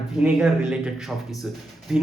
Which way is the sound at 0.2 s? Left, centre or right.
Centre.